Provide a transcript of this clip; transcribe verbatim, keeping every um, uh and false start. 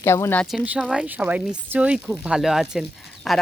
কেমন আছেন সবাই? সবাই নিশ্চয়ই খুব ভালো আছেন। আর